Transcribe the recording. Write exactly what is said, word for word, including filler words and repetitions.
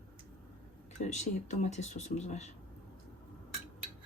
Şey, domates sosumuz var.